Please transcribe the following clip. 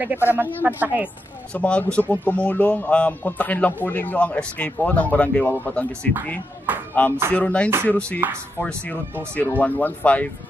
Lagay para pantakip. Sa mga gusto pong tumulong, kontakin lang po ninyo ang SK po ng Barangay Wawa, Batangas City. 0906-402-0115.